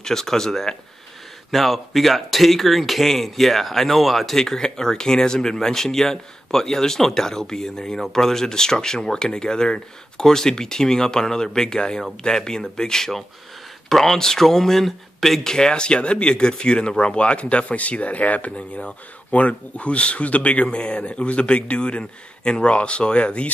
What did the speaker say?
Just because of that. Now, we got Taker and Kane. Yeah, I know Taker or Kane hasn't been mentioned yet, but yeah, there's no doubt he'll be in there. You know, Brothers of Destruction working together, and of course they'd be teaming up on another big guy, you know, that being the Big Show. Braun Strowman, Big Cass, yeah, that'd be a good feud in the Rumble. I can definitely see that happening, you know. Who's the bigger man, who's the big dude in Raw. So yeah, these